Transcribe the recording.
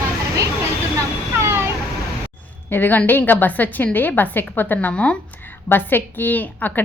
వెళ్తున్నాం. హాయ్. ఇదిగోండి, ఇంకా బస్సు వచ్చింది, బస్సు ఎక్కిపోతున్నాము. బస్సు ఎక్కి అక్కడ.